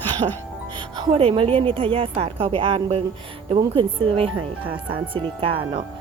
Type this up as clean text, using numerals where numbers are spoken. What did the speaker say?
ค่ะ บ่ได้มาเรียนวิทยาศาสตร์เข้าไปอ่านเบิ่งเดี๋ยวผมขึ้นชื่อไว้ให้ค่ะ สารซิลิกาเนาะ